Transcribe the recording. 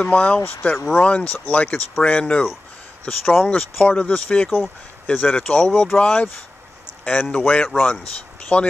Miles that runs like it's brand new. The strongest part of this vehicle is that it's all-wheel drive and the way it runs. Plenty.